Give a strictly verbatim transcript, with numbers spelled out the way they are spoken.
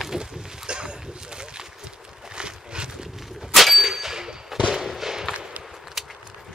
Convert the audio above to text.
Set off. And there you go.